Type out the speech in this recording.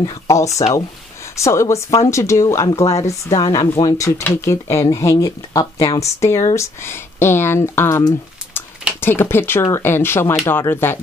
Also. So it was fun to do. I'm glad it's done. I'm going to take it and hang it up downstairs and take a picture and show my daughter that.